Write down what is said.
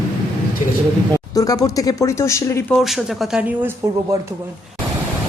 ঠিক আছে। দুর্গাপুর থেকে পরিতোষ শীলের রিপোর্ট, সোজা কথা নিউজ, পূর্ব বর্ধমান।